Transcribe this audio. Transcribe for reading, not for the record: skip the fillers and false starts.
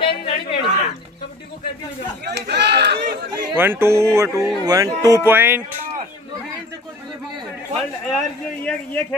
1 2 2 1 2 point. यार ये।